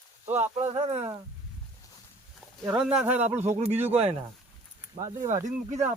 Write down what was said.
તો આપણે છે ને હેરાન ના થાય આપણું છોકરું, બીજું કોઈ ના. બાજરી વાઢીને મૂકી દે.